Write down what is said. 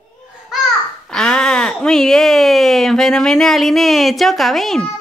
Ah, muy bien, fenomenal, Inés. Choca, ven.